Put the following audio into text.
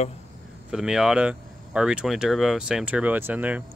For the Miata, RB20 turbo, same turbo that's in there.